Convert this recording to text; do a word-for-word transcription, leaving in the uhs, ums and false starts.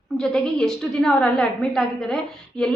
ಜೊತೆಗೆ ಎಷ್ಟು ದಿನ ಅವ್ರು ಅಲ್ಲಿ ಅಡ್ಮಿಟ್ ಆಗಿದ್ದಾರೆ ಎಲ್ಲ.